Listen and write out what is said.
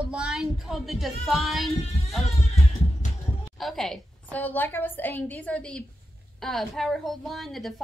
Line called the Defyne. Okay, so like I was saying, these are the power hold line, the